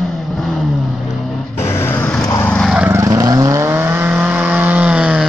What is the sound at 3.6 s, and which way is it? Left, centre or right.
Vehicle, right.